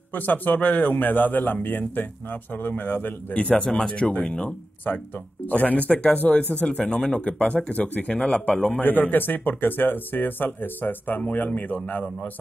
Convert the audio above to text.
Pues absorbe humedad del ambiente, ¿no? Absorbe humedad del Y se hace más ambiente. Chewy, ¿no? Exacto. O sea, en este caso ese es el fenómeno que pasa, que se oxigena la paloma. Yo creo que sí, porque sí está muy almidonado, ¿no? Es